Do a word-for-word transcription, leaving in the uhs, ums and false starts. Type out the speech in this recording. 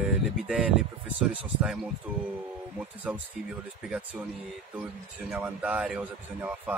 Le bidelle, i professori sono stati molto, molto esaustivi con le spiegazioni dove bisognava andare, cosa bisognava fare.